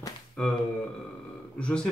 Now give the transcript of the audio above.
Je sais.